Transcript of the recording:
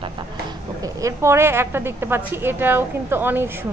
টাকা। ওকে, এরপরে একটা দেখতে পাচ্ছি, এটাও কিন্তু অনেক সুন্দর।